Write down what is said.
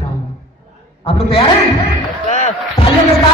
आप लोग तैयार हैं? तालियों के साथ।